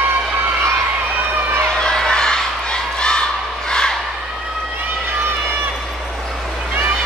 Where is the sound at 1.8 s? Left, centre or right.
Centre.